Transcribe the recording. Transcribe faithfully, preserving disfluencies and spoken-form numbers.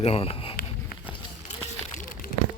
ನೋಡೋಣ.